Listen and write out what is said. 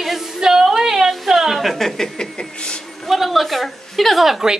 He is so handsome. What a looker. You guys all have great